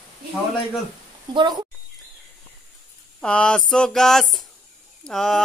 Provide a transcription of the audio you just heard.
হাৱা লাগি গ'ল। বৰষুণ। So guys.